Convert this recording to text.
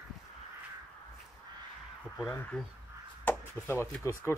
Po poranku została tylko skocznia.